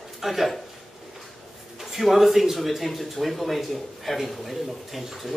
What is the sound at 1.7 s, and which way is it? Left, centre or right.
Speech, centre.